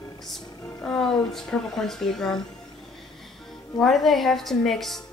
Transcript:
Oh, it's purple coin speed run. Why do they have to mix